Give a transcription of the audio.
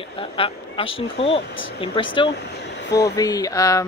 At Ashton Court in Bristol for the